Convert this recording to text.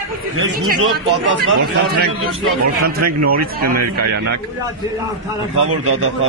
Ես հուզող պատասխան Որ խնդրենք նորից կներկայանաք։ Գլխավոր դատախազ։